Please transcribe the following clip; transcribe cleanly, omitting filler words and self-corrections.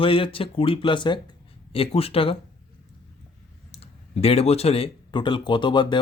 হয়ে যাচ্ছে 20 প্লাস 1, 21 টাকা। 1.5 বছরে টোটাল কতবার দেওয়া?